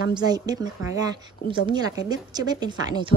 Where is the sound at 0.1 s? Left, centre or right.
Centre.